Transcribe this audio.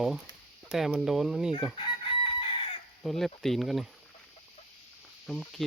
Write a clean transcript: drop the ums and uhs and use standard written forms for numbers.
แต่มันโดนอันนี้ก็ โดนเล็บตีนก็นี่ น้ำกิน